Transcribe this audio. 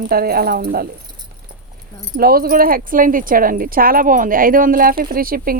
అంటారు, అలా ఉండాలి. బ్లౌజ్ కూడా ఎక్సలెంట్ ఇచ్చాడండి, చాలా బాగుంది. 550 free shipping.